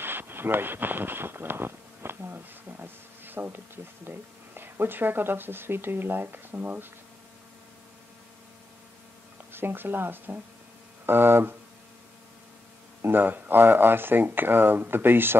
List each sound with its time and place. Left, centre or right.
0.0 s speech: right
9.5 s speech: right
13.0 s speech: right